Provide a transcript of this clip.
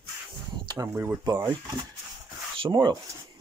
And we would buy some oil.